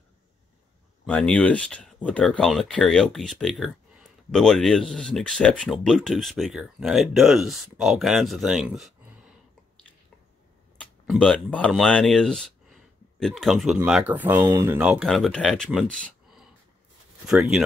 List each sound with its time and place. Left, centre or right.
1.0 s speech: centre
10.8 s speech: centre